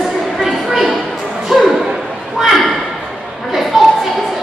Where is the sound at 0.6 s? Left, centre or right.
Centre.